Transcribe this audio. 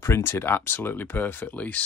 Printed absolutely perfectly.